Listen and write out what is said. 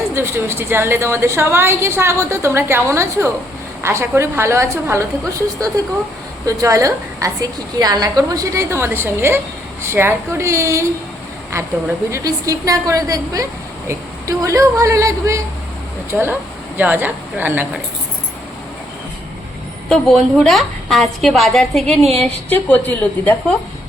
দুষ্টু মিষ্টি চ্যানেলে তোমাদের সবাইকে স্বাগত। তোমরা কেমন আছো? আশা করি ভালো আছো, ভালো থেকো, সুস্থ থেকো। তো চলো আজকে কী কী রান্না করবো সেটাই তোমাদের সঙ্গে শেয়ার করি। আর তোমরা ভিডিওটি স্কিপ না করে দেখবে, একটু হলেও ভালো লাগবে। তো চলো যাওয়া যাক রান্নাঘরে। তো বন্ধুরা, আজকে বাজার থেকে নিয়ে এসছে কচুরলতি। দেখো।